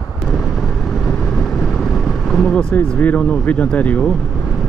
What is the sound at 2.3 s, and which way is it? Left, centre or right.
Speech, centre.